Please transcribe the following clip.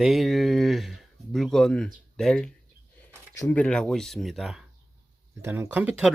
내일 물건 낼 준비를 하고 있습니다. 일단은 컴퓨터를.